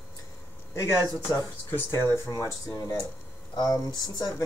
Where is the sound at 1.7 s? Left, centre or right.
Left.